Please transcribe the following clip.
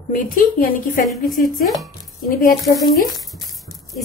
मेथी यानी कि fenugreek seeds है, इन्हें भी ऐड कर देंगे।